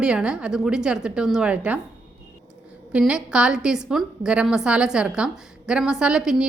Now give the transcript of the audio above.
അതും കൂടി ചേർത്തിട്ട് ഒന്ന് വഴറ്റാം. പിന്നെ 1/4 ടീസ്പൂൺ ഗരം മസാല ചേർക്കാം. ഗരം മസാല പിന്നീട്.